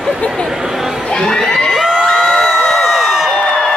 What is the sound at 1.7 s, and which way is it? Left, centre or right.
Crowd, centre.